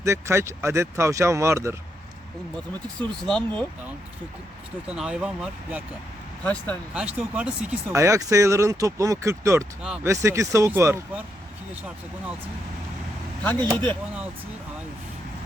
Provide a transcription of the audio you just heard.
Kaç adet tavşan vardır? Oğlum matematik sorusu lan bu. Tamam, 44 tane hayvan var. Bir dakika. Kaç tane? Kaç tavuk vardı? 8 tavuk. Ayak sayılarının toplamı 44 Tamam, ve 8 tavuk var. Tavuk var. 2 ile çarpsak 16. Kanka 7. 16. Hayır.